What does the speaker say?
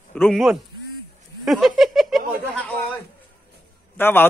Rung luôn. Tao bảo.